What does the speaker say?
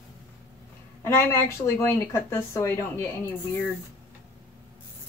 And I'm actually going to cut this so I don't get any weird